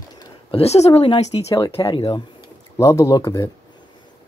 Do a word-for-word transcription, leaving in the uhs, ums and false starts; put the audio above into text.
But this is a really nice detailed caddy, though. Love the look of it.